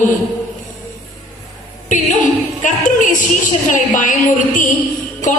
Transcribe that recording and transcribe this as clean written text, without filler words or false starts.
பின்னும் கர்த்தருடைய சீஷர்களை பயமுறுத்தி.